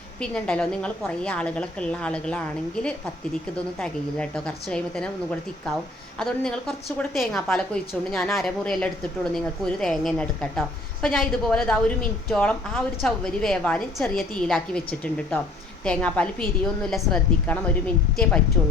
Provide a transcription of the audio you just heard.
പിന്നെ ഉണ്ടല്ലോ, നിങ്ങൾ കുറേ ആളുകളൊക്കെ ഉള്ള ആളുകളാണെങ്കിൽ പത്തിരിക്ക് ഇതൊന്നും തികയില്ല കേട്ടോ. കുറച്ച് കഴിയുമ്പോൾ തന്നെ ഒന്നും കൂടെ തിക്കാവും. അതുകൊണ്ട് നിങ്ങൾ കുറച്ചുകൂടെ തേങ്ങാപ്പാലൊക്കെ ഒഴിച്ചുകൊണ്ട്, ഞാൻ അരമുറിയെല്ലാം എടുത്തിട്ടുള്ളൂ, നിങ്ങൾക്ക് ഒരു തേങ്ങ തന്നെ എടുക്കാം കേട്ടോ. അപ്പോൾ ഞാൻ ഇതുപോലെ ഇതാ ഒരു മിനിറ്റോളം ആ ഒരു ചവ്വരി വേവാൻ ചെറിയ തീയിലാക്കി വെച്ചിട്ടുണ്ട് കേട്ടോ. തേങ്ങാപ്പാൽ പിരിയൊന്നുമില്ല, ശ്രദ്ധിക്കണം, ഒരു മിനിറ്റേ പറ്റുള്ളൂ.